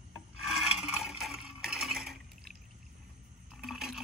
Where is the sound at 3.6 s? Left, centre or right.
Centre.